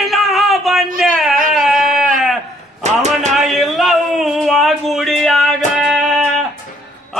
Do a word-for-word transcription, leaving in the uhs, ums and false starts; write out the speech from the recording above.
ನಾ ಬಂದೆ, ಅವನ ಇಲ್ಲವ್ವ ಗುಡಿಯಾಗ.